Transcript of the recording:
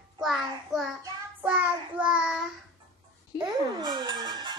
呱呱呱呱。 Ooh.